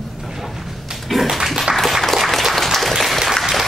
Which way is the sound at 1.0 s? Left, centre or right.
Centre.